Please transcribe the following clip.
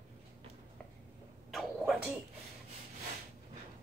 20.